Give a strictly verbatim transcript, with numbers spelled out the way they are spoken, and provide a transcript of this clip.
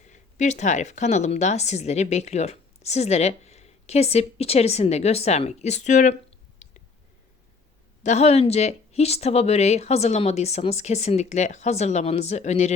Bir tarif kanalımda sizleri bekliyor. Sizlere kesip içerisinde göstermek istiyorum. Daha önce hiç tava böreği hazırlamadıysanız kesinlikle hazırlamanızı öneririm.